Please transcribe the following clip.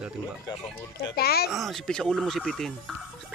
Timba. Ah, sipit sa ulo mo sipitin.